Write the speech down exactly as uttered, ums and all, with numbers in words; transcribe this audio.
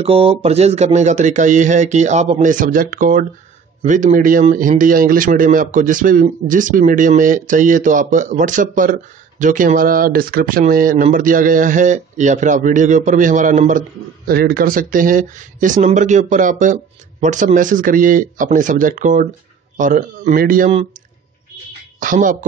को परचेज़ करने का तरीका ये है कि आप अपने subject code with medium Hindi या इंग्लिश मीडियम में आपको जिस भी जिस भी मीडियम में चाहिए तो आप व्हाट्सएप पर, जो कि हमारा डिस्क्रिप्शन में नंबर दिया गया है, या फिर आप वीडियो के ऊपर भी हमारा नंबर रीड कर सकते हैं। इस नंबर के ऊपर आप व्हाट्सएप मैसेज करिए अपने सब्जेक्ट कोड और मीडियम, हम आपको।